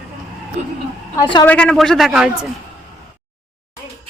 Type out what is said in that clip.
আর সব এখানে বসে থাকা হয়েছে।